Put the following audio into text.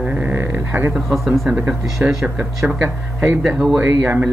الحاجات الخاصة مثلا بكارت الشاشة، بكارت الشبكة، هيبدا هو إيه يعمل.